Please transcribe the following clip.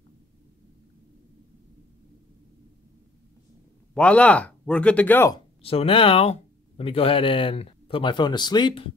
Voila, we're good to go. So now, let me go ahead and put my phone to sleep.